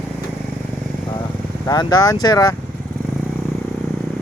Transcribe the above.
Dahan-dahan, sir, ah.